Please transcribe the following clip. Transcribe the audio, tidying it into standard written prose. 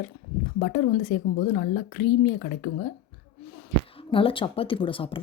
Butter வந்து சேர்க்கும்போது நல்லா க்ரீமியாக கிடைக்குங்க. நல்லா சப்பாத்தி கூட சாப்பிட்றது.